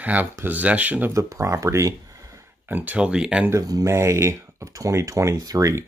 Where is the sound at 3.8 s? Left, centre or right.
Right.